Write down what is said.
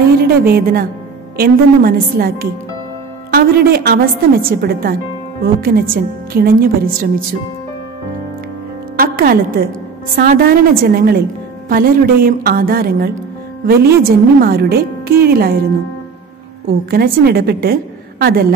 നായരുടെ വേദന എന്തെന്ന് മനസ്സിലാക്കി അവരുടെ അവസ്ഥ മെച്ചപ്പെടുത്താൻ ഊക്കനച്ചൻ കിണഞ്ഞു പരിശ്രമിച്ചു. അക്കാലത്ത് സാധാരണ ജനങ്ങളിൽ പലരുടെയും ആധാരങ്ങൾ വലിയ ജന്മിമാരുടെ കീഴിലായിരുന്നു. ഊക്കനച്ചൻ ഇടപെട്ട് അതെല്ലാം